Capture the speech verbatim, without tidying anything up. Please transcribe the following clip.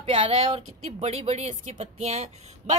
प्यारा है और कितनी बड़ी बड़ी इसकी पत्तियां हैं। बस।